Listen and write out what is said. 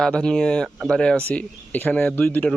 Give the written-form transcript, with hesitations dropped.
আধা নিয়ে দাঁড়িয়ে আছি। এখানে দুইটা।